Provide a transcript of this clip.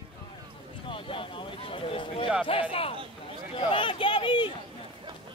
Good job, Maddie. Way to go. Come on, Gabby!